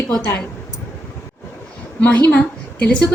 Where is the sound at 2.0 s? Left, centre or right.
Centre.